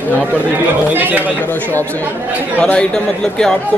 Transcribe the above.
यहाँ पर देखिए होलसेल वगैरह शॉप्स हैं, हर आइटम मतलब कि आपको।